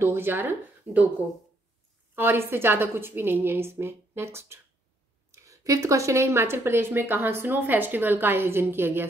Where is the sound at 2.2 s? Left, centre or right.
Right.